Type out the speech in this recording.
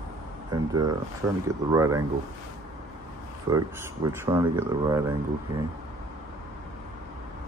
And I'm trying to get the right angle, folks. We're trying to get the right angle here.